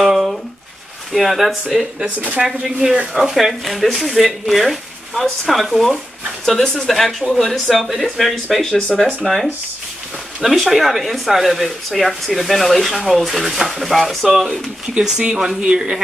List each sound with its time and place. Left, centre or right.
0.0 s a sound: centre
1.1 s speech: centre
2.4 s speech: centre
3.3 s speech: centre
6.4 s speech: centre
15.0 s a man's voice: right